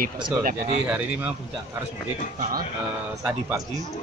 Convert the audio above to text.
Betul, jadi hari ini memang puncak arus mudik. Tadi pagi.